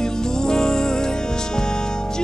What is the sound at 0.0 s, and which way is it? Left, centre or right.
Music, centre.